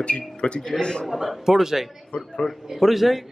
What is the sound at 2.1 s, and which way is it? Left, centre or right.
Speech, left.